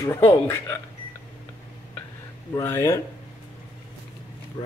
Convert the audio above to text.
Wrong. Brian.